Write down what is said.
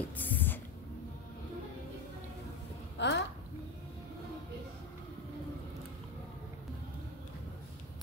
Ah?